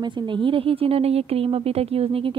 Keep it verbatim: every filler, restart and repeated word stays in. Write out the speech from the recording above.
में से नहीं रही जिन्होंने ये क्रीम अभी तक यूज़ नहीं की।